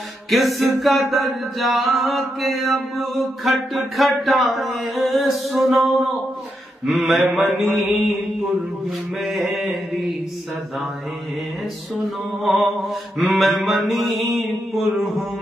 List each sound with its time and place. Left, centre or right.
0.3 s singing: centre
6.9 s singing: centre
9.2 s singing: centre
12.0 s singing: centre